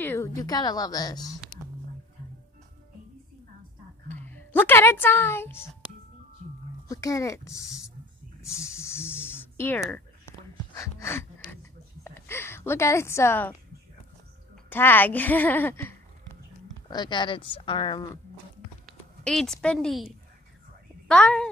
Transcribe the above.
You gotta love this. Look at its eyes! Look at its ear. Look at its tag. Look at its arm. It's bendy. Bye.